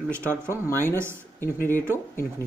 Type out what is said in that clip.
It will start from minus infinity to infinity.